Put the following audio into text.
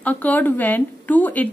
Occurred when two